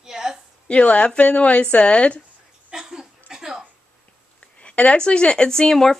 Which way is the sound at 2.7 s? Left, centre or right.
Centre.